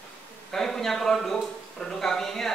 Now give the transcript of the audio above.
Kami punya produk kami ini.